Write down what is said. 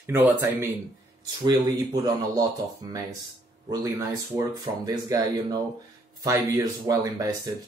You know what I mean? It's really, he put on a lot of mass. Really nice work from this guy, you know. 5 years well invested.